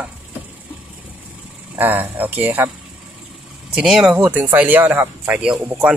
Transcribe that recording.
โอเคครับ ทีนี้มาพูดถึงไฟเลี้ยวนะครับ ไฟเลี้ยวอุปกรณ์